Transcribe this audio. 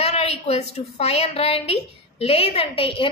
Or equals to 5 అని రాయండి, లేదంటే.